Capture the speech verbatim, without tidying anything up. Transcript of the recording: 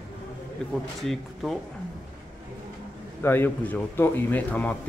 でこっち行くと大浴場と夢玉。